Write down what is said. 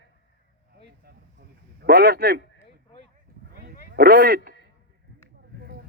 Bowler's name Rohit.